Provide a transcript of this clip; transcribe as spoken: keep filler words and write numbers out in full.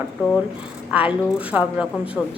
পটল, আলু, সব রকম সবজি।